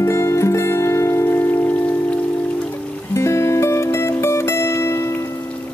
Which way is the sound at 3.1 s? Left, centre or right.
Left.